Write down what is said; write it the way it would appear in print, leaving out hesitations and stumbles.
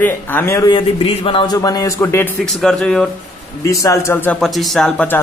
हामीहरू यदि ब्रिज बनाउँछौँ भने यसको डेट फिक्स गर्छौँ, यो 20 साल चल्छ, 25 साल, 50।